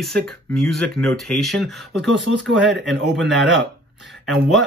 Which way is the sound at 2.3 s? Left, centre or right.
Right.